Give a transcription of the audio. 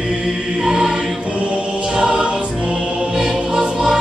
Mit hoz